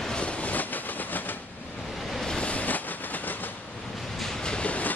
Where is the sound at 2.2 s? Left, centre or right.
Left.